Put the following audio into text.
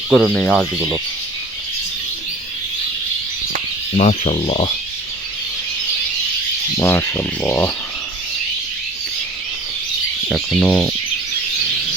করুন এই হাঁসগুলো। মাশাল্লাহ মাশাল্লাহ, এখনো।